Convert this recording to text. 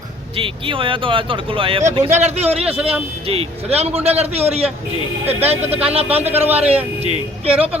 جی، کی ہویا تہاڈے کول آئے آ؟ ایہہ غنڈہ گردی ہو رہی ہے سرعام۔ سرعام غنڈہ گردی ہو رہی ہے۔ ایہہ بینک دکاناں بند کروا رہے ہے۔ گھیرو۔